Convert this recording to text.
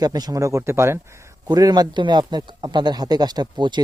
আপনি সংগ্রহ করতে পারেন। কুরিয়ারের মাধ্যমে আপনাদের হাতে গাছটা পৌঁছে।